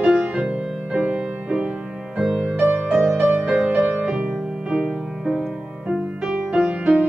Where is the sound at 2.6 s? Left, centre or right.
Right.